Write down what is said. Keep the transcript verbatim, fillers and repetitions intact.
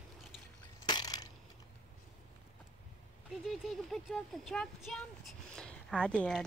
Did you take a picture of the truck jumped? I did.